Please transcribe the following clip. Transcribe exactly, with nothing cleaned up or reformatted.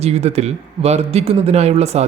ജീവിതത്തിൽ വർദ്ധിക്കുന്നതിനായുള്ള.